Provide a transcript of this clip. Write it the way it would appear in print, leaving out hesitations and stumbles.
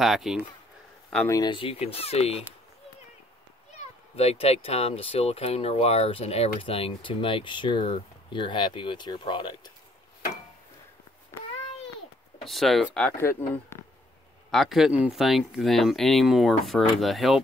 Packing. I mean, as you can see, they take time to silicone their wires and everything to make sure you're happy with your product. So I couldn't thank them any more for the help.